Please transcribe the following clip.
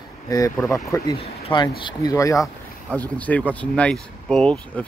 But if I quickly try and squeeze away here, as you can see, we've got some nice bulbs of